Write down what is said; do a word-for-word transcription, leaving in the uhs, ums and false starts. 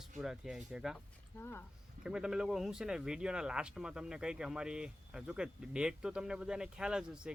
પૂરા થયા છે કા? હા. કેમ કે તમે લોકો, હું છે ને વિડીયોના લાસ્ટમાં તમને કહી કે અમારી, જો કે ડેટ તો તમને બધાને ખ્યાલ જ હશે.